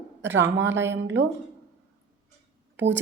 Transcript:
రామాలయంలో పూజ.